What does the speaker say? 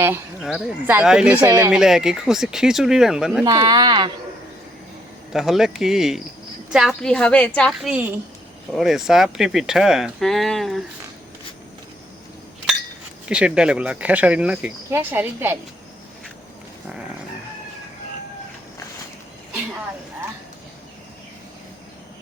আরে চাল ডাইলে চাইলে মিলে কি খুশি খিচুড়ি রানবা না? না। তাহলে কি? চাপড়ি হবে, চাপড়ি। ওরে চাপড়ি পিঠা। হ্যাঁ। কিসের ডাল এগুলা, খেসারির নাকি? খেসারির ডাল। আল্লাহ।